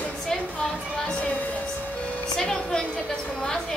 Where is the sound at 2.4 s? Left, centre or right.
Centre.